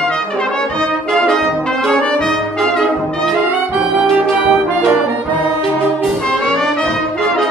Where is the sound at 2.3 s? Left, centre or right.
Centre.